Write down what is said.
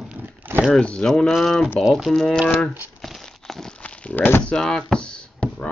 Arizona, Baltimore, Red Sox.